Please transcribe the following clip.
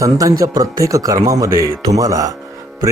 संतांच्या प्रत्येक कर्मामध्ये तुम्हाला.